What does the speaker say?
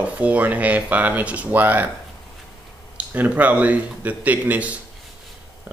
4.5, 5 inches wide, and probably the thickness.